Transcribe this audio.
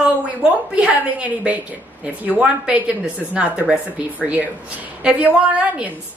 We won't be having any bacon. If you want bacon, this is not the recipe for you. If you want onions,